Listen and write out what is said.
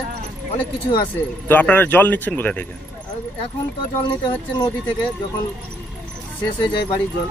অনেক কিছু আছে। তো আপনারা জল নিচ্ছেন কোথা থেকে? আর এখন তো জল নিতে হচ্ছে নদী থেকে, যখন শেষ হয়ে যায় বাড়ির জল।